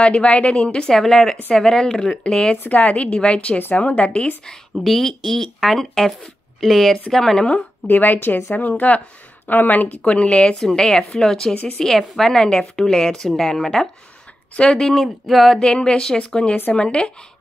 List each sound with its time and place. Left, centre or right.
0.0 s a woman's voice: left
0.8 s a woman's voice: centre
2.7 s a woman's voice: left
3.5 s speech: left
3.8 s a woman's voice: left
4.8 s speech: centre
7.9 s speech: left
10.0 s a woman's voice: left
10.7 s a woman's voice: centre
14.5 s speech: left
14.8 s a woman's voice: centre
15.6 s a woman's voice: left